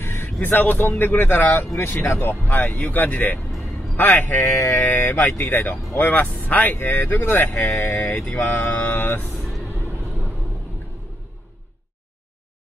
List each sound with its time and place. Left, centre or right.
0.0 s vehicle: left
0.4 s speech: left
5.7 s speech: left
7.5 s speech: left
7.9 s speech: left